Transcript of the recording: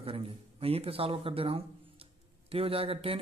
करेंगे। मैं यहीं पे सॉल्व कर दे रहा हूँ, तो ये हो जाएगा tan।